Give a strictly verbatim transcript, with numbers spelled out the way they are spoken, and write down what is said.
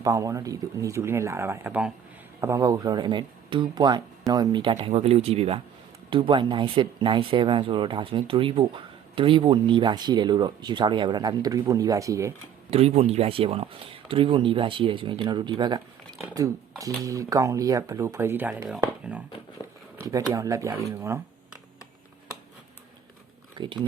ပေါင်းပေါ့နော်ဒီအနီကျူလေးနဲ့လာတာပါတယ်အပေါင်းအပေါင်းဘက်ကိုဆိုတော့အမေနှစ် point နော်မီတာတိုင်ခွက်ကလေးကိုကြည့်ပေးပါနှစ်ဒသမကိုးခြောက်ကိုးခုနစ်ဆိုတော့ဒါဆိုရင်သုံးဖို့သုံးဖို့နီးပါရှိတယ်လို့တော့ယူဆလို့ရပါတော့ဒါဆိုသုံးဖို့နီးပါရှိတယ်သုံးဖို့နီးပါရှိရပေါ့နော်သုံးဖို့နီးပါရှိတယ်ဆိုရင်ကျွန်တော်တို့ဒီဘက်ကသူဒီကောင်လေးကဘယ်လိုဖွဲ့စည်းထားလဲတော့ကျွန်တော်ဒီဘက်တရားလက်ပြပေးမယ်ပေါ့နော်။ Okay ဒီ